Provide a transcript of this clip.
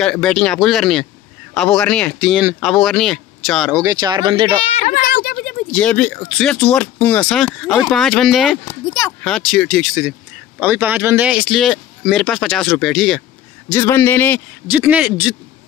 Batting आपको भी करनी है, आपको करनी है 3, आपको करनी है 4, हो गए 4 बंदे। ये भी 4 5, हाँ अभी 5 बंदे हैं। हाँ ठीक ठीक, अभी 5 बंदे हैं, इसलिए मेरे पास 50 रुपये, ठीक है। जिस बंदे ने जितने।